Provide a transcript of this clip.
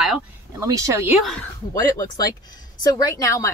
And let me show you what it looks like. So right now my